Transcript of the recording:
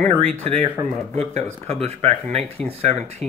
I'm going to read today from a book that was published back in 1917.